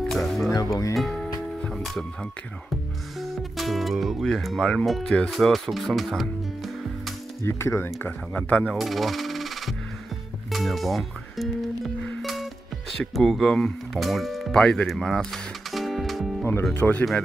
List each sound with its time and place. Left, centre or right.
0.0 s music: centre
0.5 s speech: left
0.9 s speech: centre
1.6 s music: centre
3.2 s speech: centre
7.4 s speech: left
8.4 s speech: centre
8.7 s music: centre
10.5 s speech: centre
12.2 s music: centre
13.0 s speech: centre
16.7 s speech: left